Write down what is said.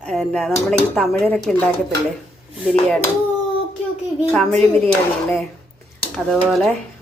എന്നാ നമ്മൾ ഈ തമിഴരൊക്കെ ഉണ്ടാക്കത്തില്ലേ ബിരിയാണി, തമിഴ് ബിരിയാണി അല്ലേ, അതുപോലെ.